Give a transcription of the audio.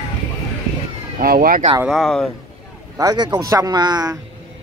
Qua cầu đó tới cái con sông.